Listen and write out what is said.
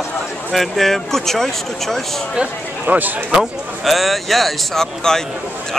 And good choice, good choice. Yeah. Nice. No? Yeah, I